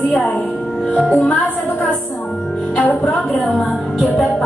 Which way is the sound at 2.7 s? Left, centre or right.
Left.